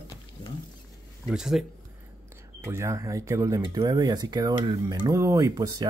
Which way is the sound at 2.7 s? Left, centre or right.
Centre.